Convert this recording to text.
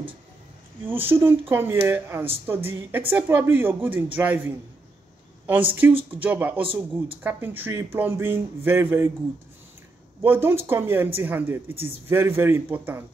You shouldn't come here and study, except probably you're good in driving. Unskilled job are also good. Carpentry, plumbing, very, very good. But don't come here empty-handed. It is very, very important.